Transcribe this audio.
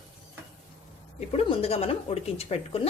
ఇప్పుడు ముందుగా మనం ఉడికించి పెట్టుకున్న